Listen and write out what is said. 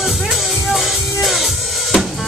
Really only you.